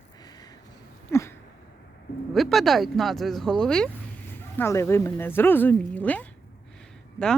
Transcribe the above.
Випадають назви з голови, але ви мене зрозуміли. Да?